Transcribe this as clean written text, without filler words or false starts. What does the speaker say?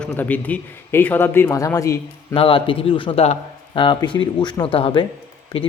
উষ্ণতা বৃদ্ধি। এই শতাব্দীর মাঝামাঝি নাগাদ পৃথিবীর উষ্ণতা হবে।